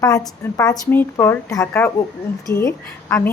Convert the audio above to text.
5 minute পর ঢাকা উল্টিয়ে আমি।